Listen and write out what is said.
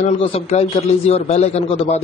Channel को subscribe कर लीजिए और बेल आइकन को दबा।